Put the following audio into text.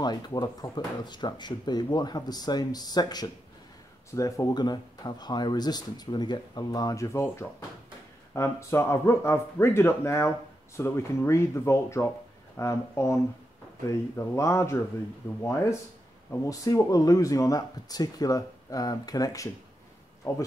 Like what a proper earth strap should be. It won't have the same section, so therefore we're going to have higher resistance. We're going to get a larger volt drop. So I've rigged it up now so that we can read the volt drop on the larger of the wires, and we'll see what we're losing on that particular connection. Obviously,